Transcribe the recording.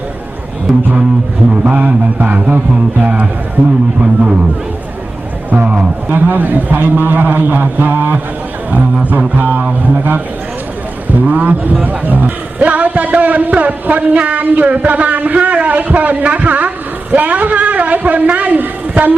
ชุมชนหมู่บ้านต่างๆ ก็คงจะไม่มีคนอยู่ ก็นะครับใครมีอะไรอยากจะ ส่งข่าวนะครับ ถึง เราจะโดนปลดคนงานอยู่ประมาณ 500 คนนะคะ แล้ว 500 คนนั่นจะ